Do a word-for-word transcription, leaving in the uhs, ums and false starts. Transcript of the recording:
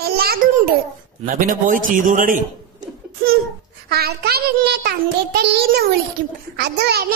എല്ലാതുണ്ട്. എന്നാ പിന്നെ പോയി ചെയ്തൂടടി. ഹും, ആൾക്കാരെന്നെ തന്തേ തല്ലിന്ന് വിളിക്കും. അത് വേണം.